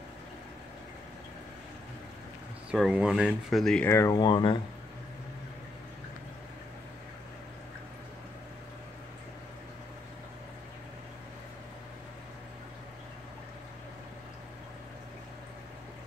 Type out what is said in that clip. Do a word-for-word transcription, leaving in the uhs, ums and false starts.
Throw one in for the arowana.